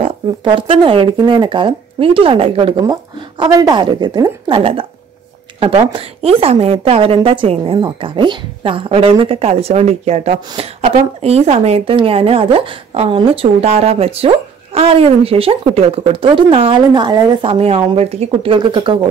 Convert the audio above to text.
പുറത്തുനിന്ന് മേടിക്കുന്നതിനേക്കാളും വീട്ടിലുണ്ടാക്കി കൊടുക്കുമ്പോൾ അവരുടെ ആരോഗ്യത്തിനും നല്ലതാണ്. അപ്പം ഈ സമയത്ത് അവരെന്താ ചെയ്യുന്നതെന്ന് നോക്കാവേ. അവിടെ നിന്നൊക്കെ കളിച്ചുകൊണ്ടിരിക്കുക കേട്ടോ. അപ്പം ഈ സമയത്ത് ഞാൻ അത് ഒന്ന് ചൂടാറാൻ വെച്ചു. ആറിയതിന് ശേഷം കുട്ടികൾക്ക് കൊടുത്തു. ഒരു 4-4:30 സമയമാകുമ്പോഴത്തേക്ക് കുട്ടികൾക്കൊക്കെ.